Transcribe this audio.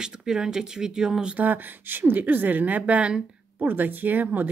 Bir önceki videomuzda. Şimdi üzerine ben buradaki modeli.